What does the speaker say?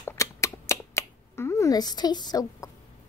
This tastes so good.